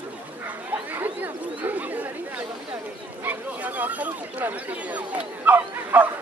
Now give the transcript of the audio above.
Aga absoluutselt tulemuslik.